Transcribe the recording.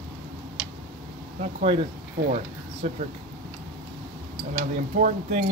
Not quite a 4 citric. And now the important thing